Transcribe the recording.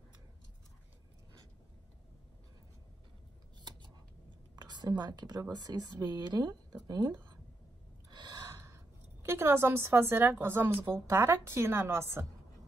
Aproximar aqui pra vocês verem, tá vendo? O que que nós vamos fazer agora? Nós vamos voltar aqui na nossa